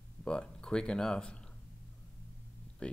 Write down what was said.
But quick enough.